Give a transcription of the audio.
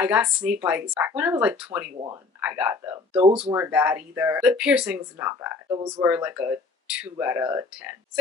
I got snakebites back when I was like 21. I got them. Those weren't bad either. Lip piercings, not bad. Those were like a 2 out of 10.